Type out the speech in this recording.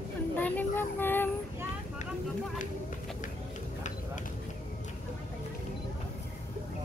Entane malam.